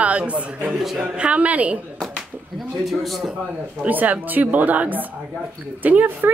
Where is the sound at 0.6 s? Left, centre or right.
Centre.